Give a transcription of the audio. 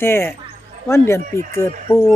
ท้ๆ วันเดือนปีเกิดปู่